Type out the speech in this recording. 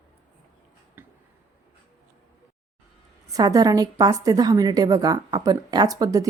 साधारण एक 5 ते 10 मिनिटे बघा आपण याच पद्धतीने.